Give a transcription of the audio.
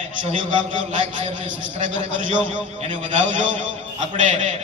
સહયોગ આપજો, like, share ને સબસ્ક્રાઇબર કરજો, એને વધાવજો. આપણે.